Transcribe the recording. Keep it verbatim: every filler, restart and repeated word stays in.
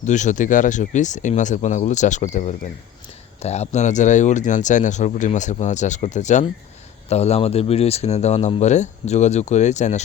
দুইশো থেকে আড়াইশো পিস এই মাছের পোনাগুলো চাষ করতে পারবেন। তাই আপনারা যারা এই অরিজিনাল চায়না সরপুঁটি মাছের পোনা চাষ করতে চান, তাহলে আমাদের ভিডিও স্ক্রিনে দেওয়া নম্বরে যোগাযোগ করে চায়না।